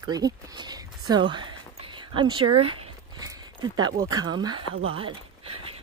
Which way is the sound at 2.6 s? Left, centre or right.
Centre.